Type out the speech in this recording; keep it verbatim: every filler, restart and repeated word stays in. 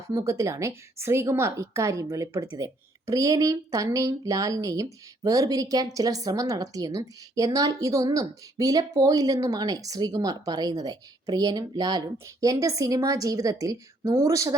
അഭിമുഖത്തിലാണ് ശ്രീകുമാർ ഇക്കാര്യം വെളിപ്പെടുത്തിയത്. പ്രിയനെയും തന്നെയും ലാലിനെയും വേർപിരിക്കാൻ ചിലർ ശ്രമം നടത്തിയെന്നും എന്നാൽ ഇതൊന്നും വിലപ്പോയില്ലെന്നുമാണ് ശ്രീകുമാർ പറയുന്നത്. പ്രിയനും ലാലും എന്റെ സിനിമാ ജീവിതത്തിൽ നൂറ് ശതമാനം.